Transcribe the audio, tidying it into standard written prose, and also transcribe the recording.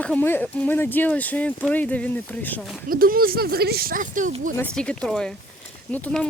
Ми надіялися, що він прийде, він не прийшов. Ми думали, що нас взагалі шестеро буде. Нас тільки троє. Ну то нам.